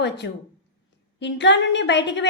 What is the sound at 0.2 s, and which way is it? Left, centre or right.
A woman's voice, left.